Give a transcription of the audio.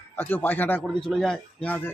আর কেউ পায়খানা করে দিয়ে চলে যায়।